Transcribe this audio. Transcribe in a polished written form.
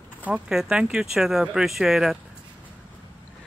Okay, thank you, Chet. I appreciate it.